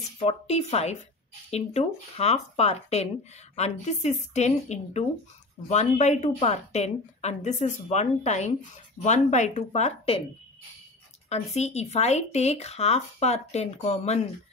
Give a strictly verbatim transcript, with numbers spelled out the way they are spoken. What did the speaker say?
forty-five into half power ten, and this is ten into one by two power ten, and this is one time one by two power ten. And see, if I take half power ten common,